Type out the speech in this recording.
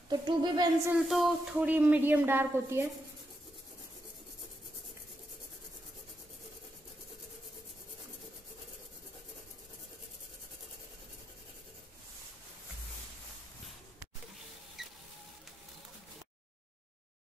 तो 2B pencil तो थोड़ी मीडियम डार्क होती है।